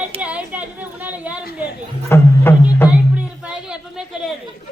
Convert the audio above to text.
Height ஆகுது, உன்னால ஏற முடியாது. உனக்கு கைப்பிடி இருப்பாங்க எப்பவுமே கிடையாது.